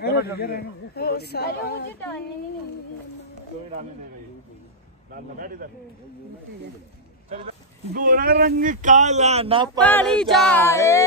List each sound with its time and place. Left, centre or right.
0.0 s a woman's voice: left
5.4 s speech: right
7.2 s speech: centre
9.8 s a sound: centre